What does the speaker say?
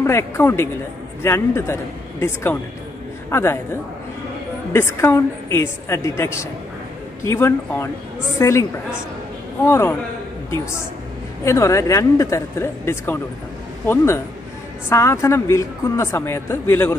നമ്മുടെ അക്കൗണ്ടിങ്ങിൽ രണ്ട് തരം ഡിസ്കൗണ്ട് ഉണ്ട്. അതായത് discount is a deduction given on selling price or on dues എന്ന് പറഞ്ഞാൽ രണ്ട് തരത്തിൽ ഡിസ്കൗണ്ട് കൊടുക്കാം. ഒന്ന്, സാധനം വിൽക്കുന്ന സമയത്ത് വില കുറച്ച്.